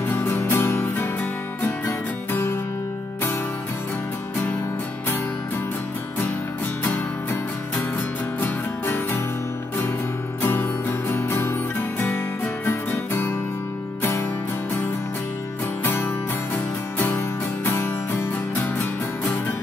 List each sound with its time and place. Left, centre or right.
0.1 s music: left
6.8 s music: left
8.8 s music: left
10.4 s music: left
12.6 s music: left
15.8 s music: left
17.6 s music: left